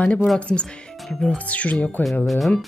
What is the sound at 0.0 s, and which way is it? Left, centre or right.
Speech, left.